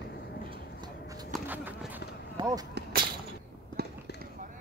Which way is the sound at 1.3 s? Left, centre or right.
Centre.